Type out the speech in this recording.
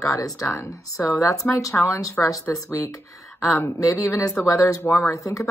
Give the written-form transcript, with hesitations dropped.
God has done. So that's my challenge for us this week. Maybe even as the weather is warmer, think about